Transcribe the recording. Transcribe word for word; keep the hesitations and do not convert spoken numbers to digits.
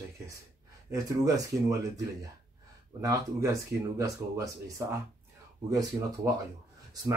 Sheekeysay ee tiri ugaaskiina waa la dilayaa. Naagta ugaaskiina, ugaaska waa ugaas Ciise ah, ugaaskiina tuwa ayo.